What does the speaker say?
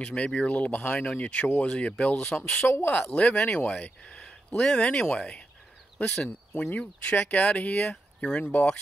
Maybe you're a little behind on your chores or your bills or something. So what? Live anyway. Live anyway. Listen, when you check out of here, your inbox